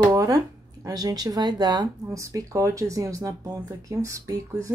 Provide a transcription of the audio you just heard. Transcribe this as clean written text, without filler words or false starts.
Agora, a gente vai dar uns picotezinhos na ponta aqui, uns picos.